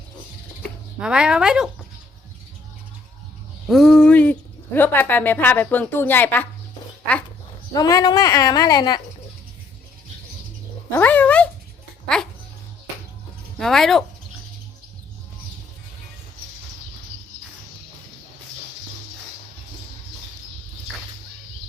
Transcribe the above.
มาไว้ มาไว้ลูก เฮ้ย เฮ้ย ไป ไป แม่พาไปเบิ่งตู้ใหญ่ ไป ไป ลงมา ลงมา อามาแล้วนะ มาไว้ มาไว้ ไป มาไว้ลูก